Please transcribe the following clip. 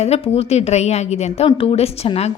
ಆದರೆ ಪೂರ್ತಿ ಡ್ರೈ ಆಗಿದೆ ಅಂತ. ಒಂದು 2 ಡೇಸ್ ಚೆನ್ನಾಗಿ.